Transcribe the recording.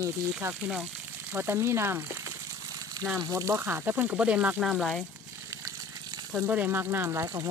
นี่ดีคักพี่น้อง ว่าแต่มีน้ำ น้ำหดบ่ขาด แต่เพิ่นก็บ่ได้มักน้ำหลาย เพิ่นบ่ได้มักน้ำหลาย ก็ห